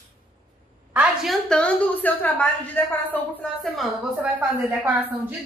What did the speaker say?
Adiantando o seu trabalho de decoração para o final de semana. Você vai fazer decoração de